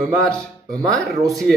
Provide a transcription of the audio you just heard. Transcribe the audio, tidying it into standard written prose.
Ömer Rosier.